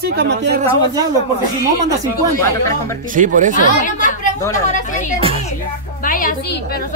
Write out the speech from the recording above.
Sí, cama, tiene razón el diablo, porque si no manda 50. Sí, por eso. Ah, no más preguntas, ahora sí entendí. Vaya, sí, pero.